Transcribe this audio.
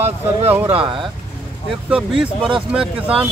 सर्वे हो रहा है। 120 बरस में किसान।